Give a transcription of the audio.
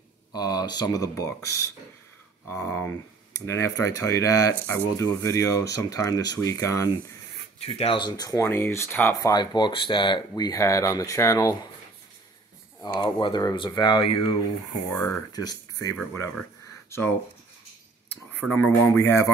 some of the books. And then after I tell you that, I will do a video sometime this week on 2020's top 5 books that we had on the channel, whether it was a value or just favorite, whatever. So for number one, we have